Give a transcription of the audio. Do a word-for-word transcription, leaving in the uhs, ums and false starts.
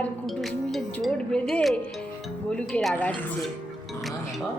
আর কুটুস মিলে জোট বেঁধে গোলুকে রাগাচ্ছে।